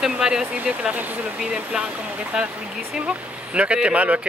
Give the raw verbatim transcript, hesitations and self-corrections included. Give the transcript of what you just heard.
En varios sitios que la gente se lo pide, en plan como que está riquísimo. No es que esté malo, es que